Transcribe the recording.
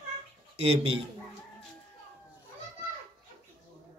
AB.